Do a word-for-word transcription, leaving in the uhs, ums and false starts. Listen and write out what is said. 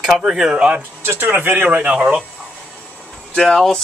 Cover here. I'm just doing a video right now, Harlow. Dallas.